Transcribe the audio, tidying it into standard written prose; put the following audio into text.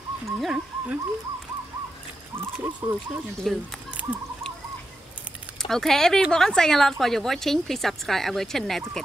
Okay, everyone, thank you a lot for your watching. Please subscribe our channel to get.